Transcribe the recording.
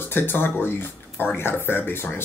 TikTok, or you already had a fan base on Instagram?